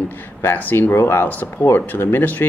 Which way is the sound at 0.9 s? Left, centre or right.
Left.